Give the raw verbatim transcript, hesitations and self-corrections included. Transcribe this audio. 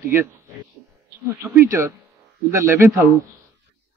Yes. Jupiter in the eleventh house.